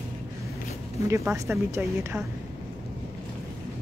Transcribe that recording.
मुझे पास्ता भी चाहिए था।